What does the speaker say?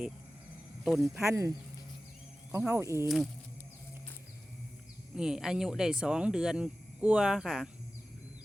ต้นพันธุ์ ของเฮาเอง นี่อายุได้2 เดือนกว่าค่ะ